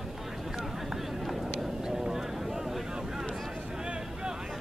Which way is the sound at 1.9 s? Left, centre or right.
Centre.